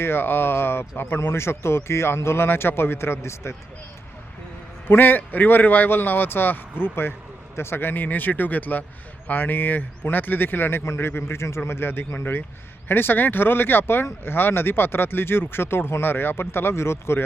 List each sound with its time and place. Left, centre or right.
0.0 s a man's voice: left
4.9 s speech: left